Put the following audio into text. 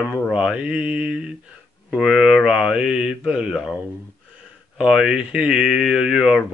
Right where I belong. I hear your